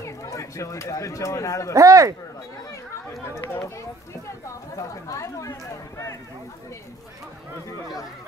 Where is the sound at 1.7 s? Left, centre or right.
Right.